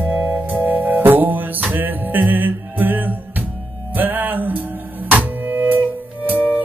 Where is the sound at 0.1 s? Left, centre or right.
Right.